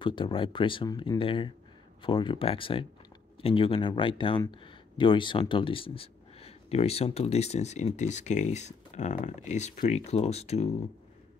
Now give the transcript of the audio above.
Put the right prism in there for your backside, and you're going to write down the horizontal distance. The horizontal distance in this case is pretty close to